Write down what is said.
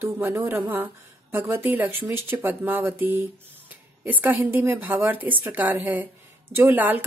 तु मनोरमा भगवती लक्ष्मीश्च पद्मावती। इसका हिंदी में भावार्थ इस प्रकार है। जो लाल।